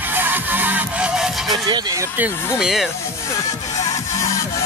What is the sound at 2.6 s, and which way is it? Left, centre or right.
Speech, centre.